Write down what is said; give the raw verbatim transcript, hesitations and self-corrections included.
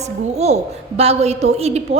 Guo bago ito i-deport.